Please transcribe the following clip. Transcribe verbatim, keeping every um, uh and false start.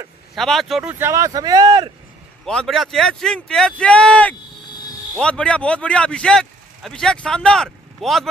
शाबाश छोटू, शाबाश समीर, बहुत बढ़िया। तेज सिंह, तेज सिंह, बहुत बढ़िया, बहुत बढ़िया। अभिषेक, अभिषेक शानदार, बहुत।